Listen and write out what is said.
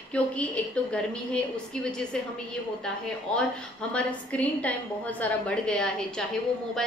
क्योंकि एक तो गर्मी है उसकी वजह से हमें ये होता है और हमारा स्क्रीन टाइम बहुत सारा बढ़ गया है, चाहे वो मोबाइल।